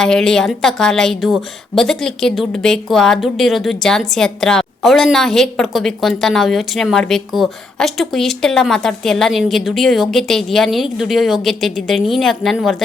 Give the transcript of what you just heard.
ಹೇಳಿ. ಅಂಥ ಕಾಲ ಇದು. ಬದುಕಲಿಕ್ಕೆ ದುಡ್ಡು ಬೇಕು. ಆ ದುಡ್ಡಿರೋದು ಝಾನ್ಸಿ ಹತ್ರ. ಅವಳನ್ನು ಹೇಗೆ ಪಡ್ಕೋಬೇಕು ಅಂತ ನಾವು ಯೋಚನೆ ಮಾಡಬೇಕು. ಅಷ್ಟಕ್ಕೂ ಇಷ್ಟೆಲ್ಲ ಮಾತಾಡ್ತೀಯಲ್ಲ, ನಿನಗೆ ದುಡಿಯೋ ಯೋಗ್ಯತೆ ಇದೆಯಾ? ನಿನಗೆ ದುಡಿಯೋ ಯೋಗ್ಯತೆ ಇದ್ದಿದ್ದರೆ ನೀನು ಯಾಕೆ ನನ್ನ?